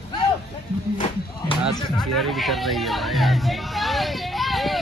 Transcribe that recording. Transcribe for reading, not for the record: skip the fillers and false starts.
आज तैयारी भी चल रही है भाई।